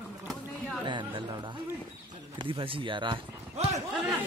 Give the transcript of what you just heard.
भैन दा लौड़ा। कितनी फंसी यार।